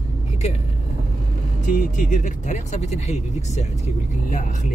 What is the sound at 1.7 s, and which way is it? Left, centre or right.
Speech, left.